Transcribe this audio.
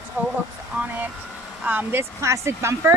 Tow hooks on it. This plastic bumper.